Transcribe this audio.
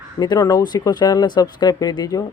મિત્રો, નવું શીખો ચેનલને સબસ્ક્રાઈબ કરી દેજો.